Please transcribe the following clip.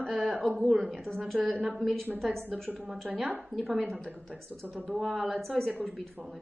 Ogólnie, to znaczy mieliśmy tekst do przetłumaczenia, nie pamiętam tego tekstu, co to było, ale coś z jakąś bitwą.